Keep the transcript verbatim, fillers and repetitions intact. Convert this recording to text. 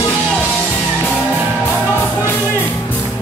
Applaus voor jullie!